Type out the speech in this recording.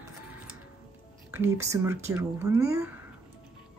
Клипсы маркированные.